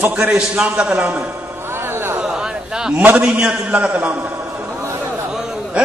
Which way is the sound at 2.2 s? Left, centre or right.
Centre.